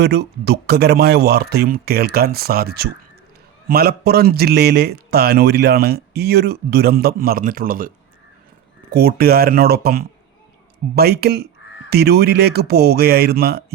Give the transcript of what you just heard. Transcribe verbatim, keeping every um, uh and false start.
ഒരു ദുഃഖകരമായ വാർത്തയും കേൾക്കാൻ സാധിച്ചു. മലപ്പുറം ജില്ലയിലെ താനൂരിലാണ് ഈയൊരു ദുരന്തം നടന്നിട്ടുള്ളത്. കൂട്ടുകാരനോടൊപ്പം ബൈക്കിൽ തിരൂരിലേക്ക് പോവുകയായിരുന്ന.